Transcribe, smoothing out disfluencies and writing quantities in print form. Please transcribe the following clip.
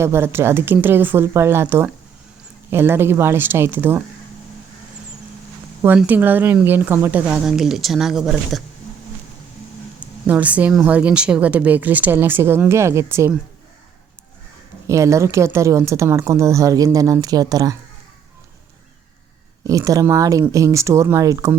ಬರುತ್ತೆ ರೀ. ಅದಕ್ಕಿಂತ ಇದು ಫುಲ್ ಪಳ್ಳಾತು. ಎಲ್ಲರಿಗೂ ಭಾಳ ಇಷ್ಟ ಆಯ್ತಿದು. ಒಂದು ತಿಂಗಳಾದರೂ ನಿಮ್ಗೇನು ಕಮಟದ ಆಗಂಗಿಲ್ಲ ರೀ, ಚೆನ್ನಾಗಿ ಬರುತ್ತೆ ನೋಡಿ. ಸೇಮ್ ಹೊರಗಿನ ಶೇವ್ಗತೆ ಬೇಕ್ರಿ ಸ್ಟೈಲ್ನಾಗ ಸಿಗಂಗೆ ಆಗೈತೆ ಸೇಮ್. ಎಲ್ಲರೂ ಕೇಳ್ತಾರೆ, ಒಂದು ಸತ ಮಾಡ್ಕೊಂಡು ಹೊರಗಿಂದೇನ ಅಂತ ಕೇಳ್ತಾರೆ. ಈ ಥರ ಮಾಡಿ ಹಿಂಗೆ ಸ್ಟೋರ್ ಮಾಡಿ ಇಟ್ಕೊಂಡ್.